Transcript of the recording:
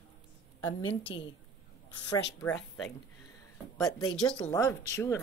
A minty, fresh breath thing. But they just love chewing.